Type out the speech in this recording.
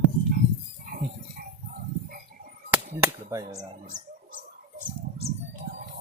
तिकडे पाहिजे.